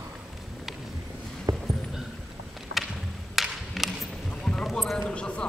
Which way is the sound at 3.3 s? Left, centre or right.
Centre.